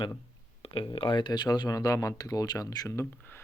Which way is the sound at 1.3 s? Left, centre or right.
Left.